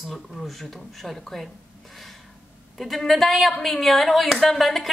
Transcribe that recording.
Rujuydum. Şöyle koyarım. Dedim neden yapmayayım yani. O yüzden ben de